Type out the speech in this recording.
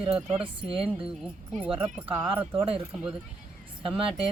சீரகத்தோடு சேர்ந்து உப்பு உரப்பு காரத்தோடு இருக்கும்போது செம்ம.